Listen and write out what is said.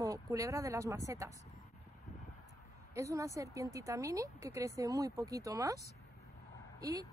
Culebra de las macetas. Es una serpientita mini que crece muy poquito más y